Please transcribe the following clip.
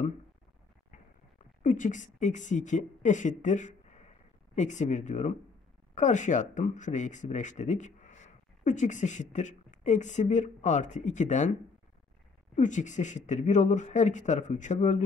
3x eksi 2 eşittir eksi 1 diyorum. Karşıya attım. Şuraya eksi 1 eşledik. 3x eşittir eksi 1 artı 2'den 3x eşittir 1 olur. Her iki tarafı 3'e böldüm.